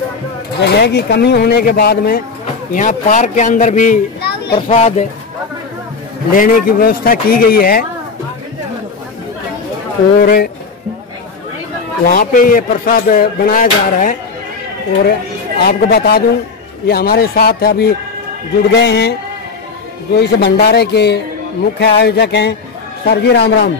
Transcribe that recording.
जगह की कमी होने के बाद में यहाँ पार्क के अंदर भी प्रसाद लेने की व्यवस्था की गई है और वहाँ पे ये प्रसाद बनाया जा रहा है। और आपको बता दूं, ये हमारे साथ अभी जुड़ गए हैं जो इस भंडारे के मुख्य आयोजक हैं। सर जी राम राम।